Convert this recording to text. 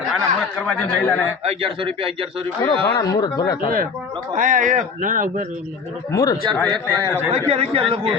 આના મુહૂર્ત કરવા દો જયલાને. 1100 રૂપિયા, 1100 રૂપિયા. મુહૂર્ત ભલે થાય. આયા એક. મુહૂર્ત. 11 11 લખો.